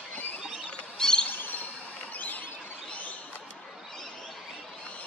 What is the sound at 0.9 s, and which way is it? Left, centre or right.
Bird, centre.